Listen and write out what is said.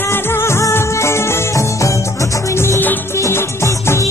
अपनी।